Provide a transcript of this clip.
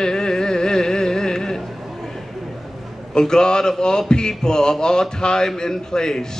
O God of all people, of all time and place,